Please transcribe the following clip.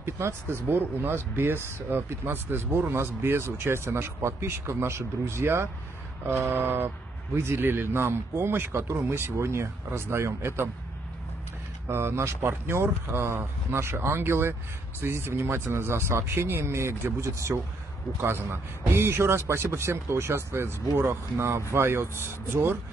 15-й сбор у нас без участия наших подписчиков, наши друзья выделили нам помощь, которую мы сегодня раздаем. Это наш партнер, наши ангелы. Следите внимательно за сообщениями, где будет все указано. И еще раз спасибо всем, кто участвует в сборах на Вайоц Дзор.